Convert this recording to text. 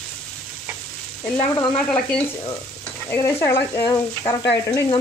എല്ലാം കൂടെ നന്നായിട്ട് ഇളക്കി ഏകദേശം കറക്റ്റായിട്ടുണ്ട്. ഇനി.